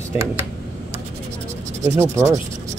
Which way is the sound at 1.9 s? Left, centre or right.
Centre.